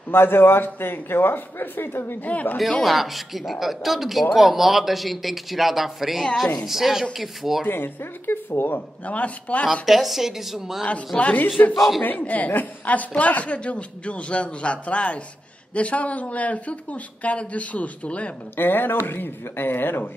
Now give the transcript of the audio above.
Mas eu acho que eu acho perfeitamente válido. Eu acho que tudo que incomoda a gente tem que tirar da frente, seja o que for. Tem, seja o que for. Não, as plásticas. Até seres humanos. As plásticas, principalmente, né? As plásticas de uns anos atrás deixavam as mulheres tudo com cara de susto, lembra? Era horrível, era horrível.